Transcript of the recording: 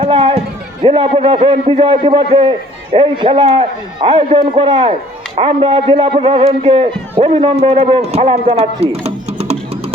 খেলায় জেলা প্রশাসন বিজয় দিবসে এই খেলা আয়োজন করায় আমরা জেলা প্রশাসনকে অভিনন্দন এবং সালাম জানাচ্ছি।